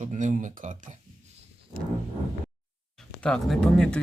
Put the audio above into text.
Щоб не вмикати. Так, не помітив.